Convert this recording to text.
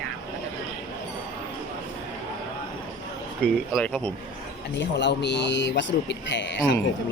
คืออะไรครับผม อันนี้ของเรามีวัสดุปิดแผลครับผม